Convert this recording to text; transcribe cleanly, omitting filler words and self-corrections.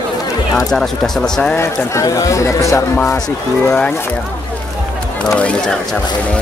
Acara sudah selesai dan bendera-bendera besar masih banyak ya. Loh, ini cewek-cewek ini.